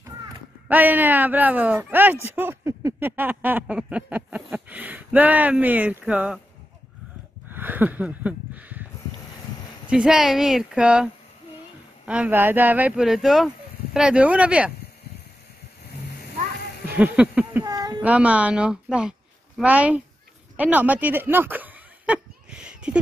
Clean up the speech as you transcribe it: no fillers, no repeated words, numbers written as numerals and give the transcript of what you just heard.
Vai Enea, bravo. Vai giù. Dov'è Mirko? Ci sei Mirko? Sì. Vabbè, dai, vai pure tu. 3, 2, 1, via. La mano, dai, vai. Eh no, ma ti... No. Ti devi...